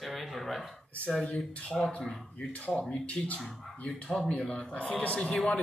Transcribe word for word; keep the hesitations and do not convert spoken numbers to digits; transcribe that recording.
Community, right? Said you taught me, you taught me, you teach me, you taught me a lot. I think it's he wanted.